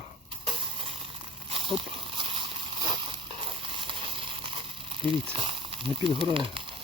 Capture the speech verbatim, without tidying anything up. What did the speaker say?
Оп. Дивіться, не підгорає.